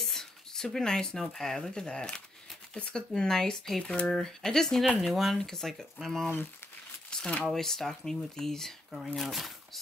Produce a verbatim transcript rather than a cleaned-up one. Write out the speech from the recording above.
Super nice notepad. Look at that. It's got nice paper. I just needed a new one because like my mom is gonna always stock me with these growing up.